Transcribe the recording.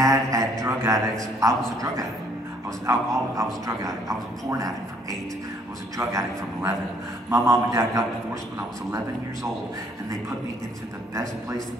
At drug addicts. I was a drug addict. I was an alcoholic. I was a drug addict. I was a porn addict from 8. I was a drug addict from 11. My mom and dad got divorced when I was 11 years old, and they put me into the best place that